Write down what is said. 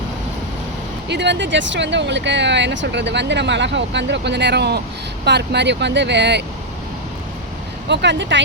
இது வந்து ஜஸ்ட் வந்து உங்களுக்கு என்ன சொல்கிறது, வந்து நம்ம அழகாக உட்காந்து கொஞ்ச நேரம் பார்க் மாதிரி உட்காந்து டைம்.